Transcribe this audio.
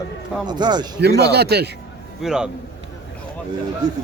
Tamam. Ateş. Yılmaz Ateş. Buyur abi. Diyor ki.